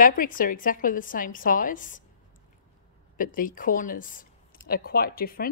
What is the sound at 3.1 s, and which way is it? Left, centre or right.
Speech, left.